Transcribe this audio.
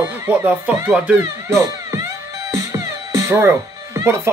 What the fuck do I do? Yo. For real. What the fuck?